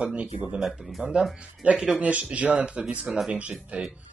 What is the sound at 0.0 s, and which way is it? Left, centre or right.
Speech, right.